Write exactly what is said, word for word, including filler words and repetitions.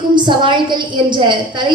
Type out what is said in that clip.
சவால்கள் என்ற தலை.